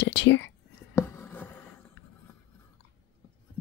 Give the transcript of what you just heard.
Stitch here.